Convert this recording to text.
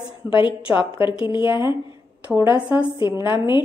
बारीक चॉप करके लिया है, थोड़ा सा शिमला मिर्च।